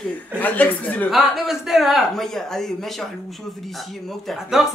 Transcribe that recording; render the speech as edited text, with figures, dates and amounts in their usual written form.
Excuse. Ha, dhibasteen ha. Maya, adiga meesha wax lagu soo fadhiisiiyey, maogtahay?